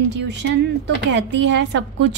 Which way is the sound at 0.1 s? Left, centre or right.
Right.